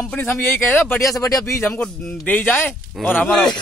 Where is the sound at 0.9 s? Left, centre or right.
Left.